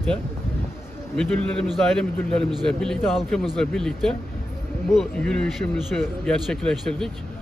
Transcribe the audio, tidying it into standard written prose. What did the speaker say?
Müdürlerimiz, daire müdürlerimizle birlikte, halkımızla birlikte bu yürüyüşümüzü gerçekleştirdik.